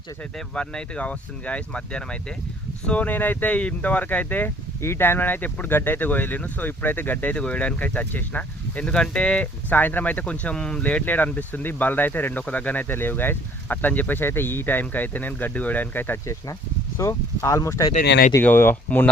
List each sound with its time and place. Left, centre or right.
0.3 s speech: centre
4.8 s speech: left
17.0 s speech: left
18.5 s speech: left